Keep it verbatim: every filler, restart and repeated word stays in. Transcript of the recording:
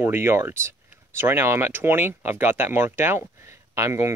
forty yards. So right now I'm at twenty. I've got that marked out. I'm going